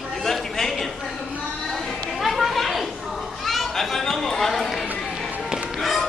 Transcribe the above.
You left him hanging. High five, Elmo. High five Elmo.